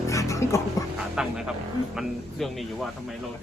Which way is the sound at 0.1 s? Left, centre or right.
Centre.